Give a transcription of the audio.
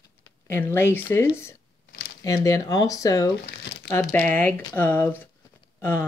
and laces, and then also a bag of